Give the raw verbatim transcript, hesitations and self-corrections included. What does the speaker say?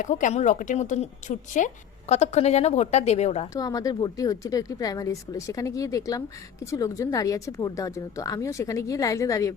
দেখো কেমন রকেটের মতন ছুটছে, কতক্ষণে যেন ভোটটা দেবে ওরা। তো আমাদের ভোটটি হচ্ছিল একটি প্রাইমারি স্কুলে। সেখানে গিয়ে দেখলাম কিছু লোকজন দাঁড়িয়ে আছে ভোট দেওয়ার জন্য। তো আমিও সেখানে গিয়ে লাইনে দাঁড়িয়ে।